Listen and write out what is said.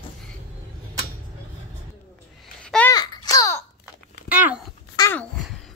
Ow! Ow!